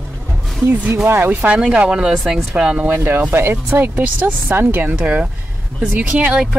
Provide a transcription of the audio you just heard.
Yes, you are. We finally got one of those things to put on the window, but it's like there's still sun getting through because you can't like put.